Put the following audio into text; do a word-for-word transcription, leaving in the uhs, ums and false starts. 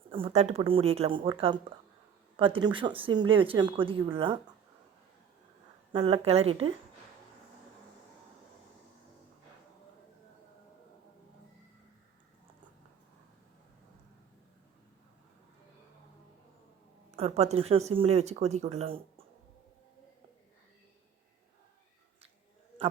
நம்ம தட்டு போட்டு மூடி வைக்கலாம். ஒரு க பத்து நிமிஷம் சிம்லேயே வச்சு நம்ம கொதிக்க விடலாம். நல்லா கிளறிட்டு ஒரு பத்து நிமிஷம் சிம்லேயே வச்சு கொதிக்க விடலாங்க.